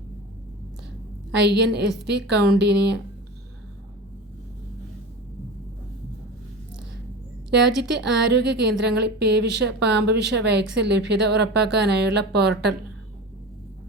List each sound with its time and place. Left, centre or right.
1.4 s a woman's voice: right
7.8 s a woman's voice: right